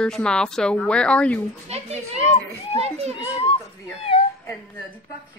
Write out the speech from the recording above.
Of zo, where are you? Dat weer. En die pakjes.